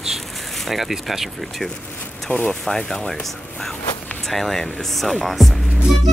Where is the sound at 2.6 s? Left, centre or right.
Centre.